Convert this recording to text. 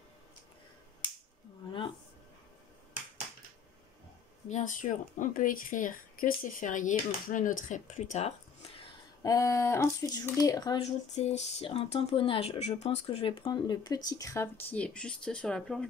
Voilà. Bien sûr, on peut écrire que c'est férié. Bon, je le noterai plus tard. Ensuite, je voulais rajouter un tamponnage. Je pense que je vais prendre le petit crabe qui est juste sur la planche.